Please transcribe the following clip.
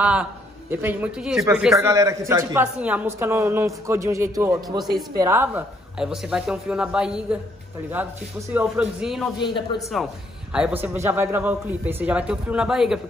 Depende muito disso. Tipo assim, com a galera que tá aqui. Tipo assim, a música não ficou de um jeito que você esperava, aí você vai ter um frio na barriga, tá ligado? Tipo, se eu produzi e não vi ainda a produção. Aí você já vai gravar o clipe, aí você já vai ter o frio na barriga, porque